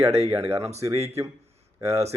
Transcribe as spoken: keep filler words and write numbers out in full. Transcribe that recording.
അടയുകയാണ്. കാരണം സിറിയയ്ക്കും.